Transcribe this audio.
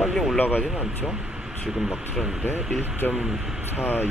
빨리 올라가진 않죠. 지금 막 틀었는데 1.4.